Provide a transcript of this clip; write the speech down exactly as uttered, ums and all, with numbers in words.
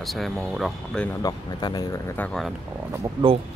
Xe màu đỏ, đây là đỏ, người ta này người ta gọi là đỏ đỏ bóc đô.